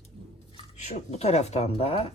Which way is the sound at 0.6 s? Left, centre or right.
Left.